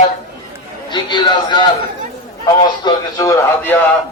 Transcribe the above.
জিকির আজগার সমস্ত কিছুর হাদিয়া।